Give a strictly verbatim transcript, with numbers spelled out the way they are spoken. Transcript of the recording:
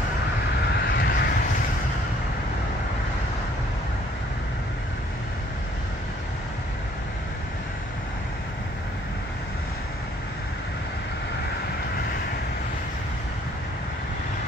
(no speech)